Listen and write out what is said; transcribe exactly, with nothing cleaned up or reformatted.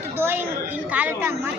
ದೋ ಹಿಂಗೆ ಹಿಂಗೆ ಕಾಲಿಟ್ಟ. ಮತ್ತೆ.